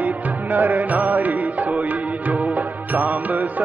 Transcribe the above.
नर नारी सोई जो। सांब।